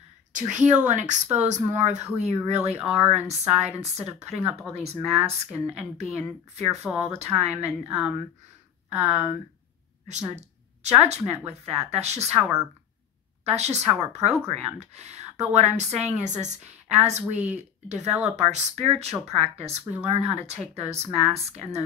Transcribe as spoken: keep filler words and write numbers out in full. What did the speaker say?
To heal and expose more of who you really are inside instead of putting up all these masks and, and being fearful all the time. And um, um, there's no judgment with that. That's just how we're, that's just how we're programmed. But what I'm saying is, is as we develop our spiritual practice, we learn how to take those masks and those